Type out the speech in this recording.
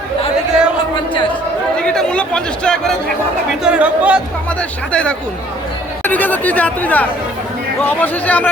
50। টিকিটের মূল্য 50 টাকা করে। এখন আমরা ভিতরে ঢুকবো, তো আমাদের সাথেই থাকুন। ঠিক আছে, তুই যা, তুই যা। তো অবশেষে আমরা।